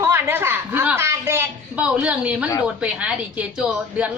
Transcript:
ฮ้อนเด้อค่ะ พี่น้อง อากาศแดด เบ้าเรื่องนี้มันโดดไปหาดีเจโจเดือด